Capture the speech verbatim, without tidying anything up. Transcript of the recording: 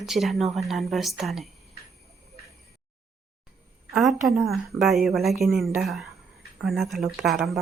ಚಿರ ನೋವನ್ನು ಅನುಭವಿಸ್ತಾನೆ. ಆತನ ಬಾಯಿ ಒಳಗಿನಿಂದ ಒಣಗಲು ಪ್ರಾರಂಭ.